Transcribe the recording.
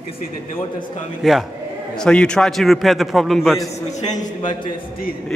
You can see that the water's coming. Yeah. So you tried to repair the problem, but... Yes, we changed, but still.